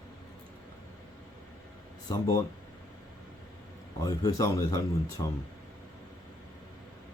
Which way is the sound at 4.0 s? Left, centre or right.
Centre.